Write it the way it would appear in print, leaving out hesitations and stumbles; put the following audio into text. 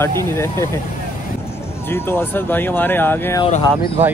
हट ही नहीं रहे जी। तो असद भाई हमारे आ गए हैं और हामिद भाई।